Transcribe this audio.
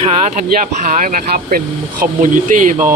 ค้าธัญญาพาร์คนะครับ เป็น community mall.